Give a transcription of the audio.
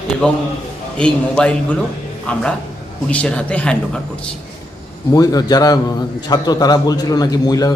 এবং এই মোবাইলগুলো আমরা পুলিশের হাতে হ্যান্ড ওভার করছি। যারা ছাত্র তারা বলছিল নাকি মহিলা।